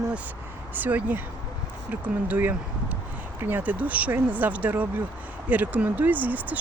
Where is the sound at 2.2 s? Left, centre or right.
Right.